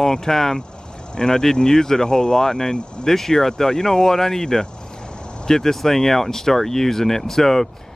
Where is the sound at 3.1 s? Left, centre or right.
Centre.